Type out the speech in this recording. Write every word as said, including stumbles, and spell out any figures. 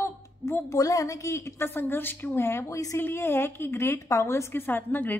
वो बोला है ना कि इतना संघर्ष क्यों है, वो इसीलिए है कि ग्रेट पावर्स के साथ ना ग्रेट।